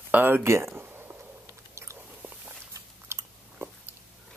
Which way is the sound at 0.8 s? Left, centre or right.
Right.